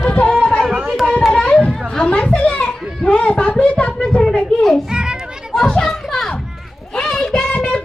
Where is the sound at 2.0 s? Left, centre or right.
Left.